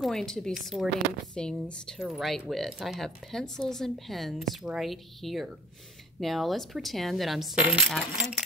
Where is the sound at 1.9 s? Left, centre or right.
Centre.